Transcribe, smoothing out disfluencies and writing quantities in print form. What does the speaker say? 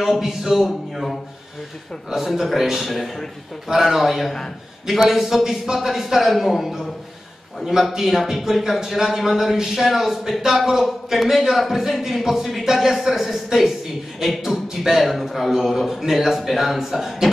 Ho bisogno. La sento crescere. Paranoia. Di quella insoddisfatta di stare al mondo. Ogni mattina piccoli carcerati mandano in scena lo spettacolo che meglio rappresenti l'impossibilità di essere se stessi e tutti belano tra loro nella speranza di